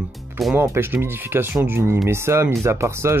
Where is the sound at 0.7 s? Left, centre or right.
Right.